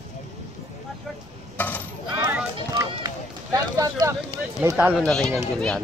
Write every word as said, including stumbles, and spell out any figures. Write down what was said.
May talo na rin yan, Juliano.